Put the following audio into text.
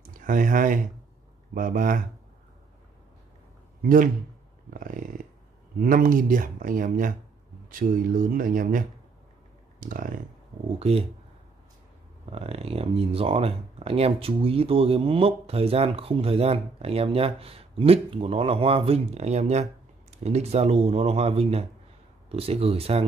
2233 nhân đấy, 5.000 điểm anh em nhé, chơi lớn anh em nhé. Đấy, ok. Đấy, anh em nhìn rõ này, anh em chú ý tôi cái mốc thời gian, khung thời gian anh em nhé. Nick của nó là Hoa Vinh anh em nhé, cái nick Zalo nó là Hoa Vinh này, tôi sẽ gửi sang.